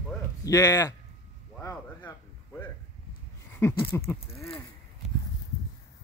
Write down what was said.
Clips. Yeah. Wow, that happened quick. Dang.